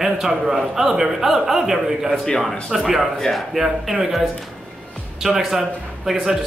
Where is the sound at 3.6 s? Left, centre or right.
Centre.